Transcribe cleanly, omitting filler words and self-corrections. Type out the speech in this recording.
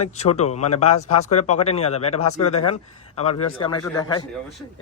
অনেক ছোট, মানে ভাঁজ ভাঁজ করে পকেটে নেওয়া যাবে। এটা ভাঁজ করে দেখেন, আমার ভিউয়ার্সকে আমরা একটু দেখাই। অবশ্যই।